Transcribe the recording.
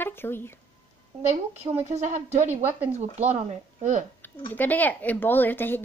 Gonna kill you. They will kill me because they have dirty weapons with blood on it. Ugh. You're gonna get Ebola if they hit.